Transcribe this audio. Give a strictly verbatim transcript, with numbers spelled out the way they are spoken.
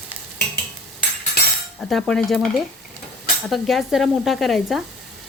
आता आपण याच्यामध्ये आता गॅस जरा मोठा करायचा.